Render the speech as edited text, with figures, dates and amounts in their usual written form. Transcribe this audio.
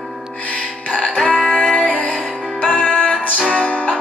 바다에 빠져.